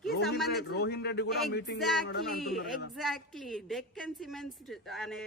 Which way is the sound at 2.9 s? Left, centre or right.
Centre.